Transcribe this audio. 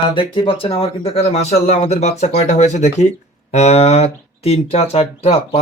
দেখতেই পাচ্ছেন আমার কিন্তু এখানে মাশাআল্লাহ আমাদের বাচ্চা কয়টা হয়েছে দেখি, 3টা, 4টা,